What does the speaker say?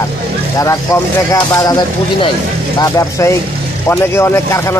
যারা কম টাকা বা যাদের পুঁজি নাই বা ব্যবসায়িক, অনেকে অনেক কারখানা।